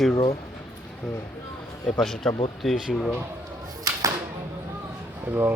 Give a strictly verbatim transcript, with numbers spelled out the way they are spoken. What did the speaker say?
Euro, হুম, এ পাশেটা বত্রিশ euro এবং।